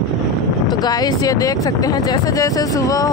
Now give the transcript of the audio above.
तो गाइस ये देख सकते हैं जैसे जैसे सुबह।